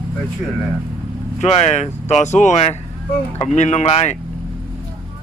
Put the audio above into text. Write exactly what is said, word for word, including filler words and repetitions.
ไปช่วยอะไรอะ ช่วยต่อสู้ไง กับมินน้องไล